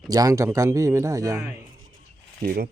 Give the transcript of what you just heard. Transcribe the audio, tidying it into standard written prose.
ยางสำคัญพี่ไม่ได้ยาง ใช่ ขี่รถ